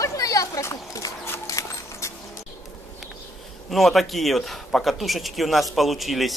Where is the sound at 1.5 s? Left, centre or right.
Left.